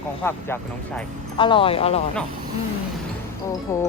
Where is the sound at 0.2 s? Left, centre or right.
Centre.